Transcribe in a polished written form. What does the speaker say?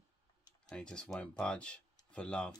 And he just won't budge for love.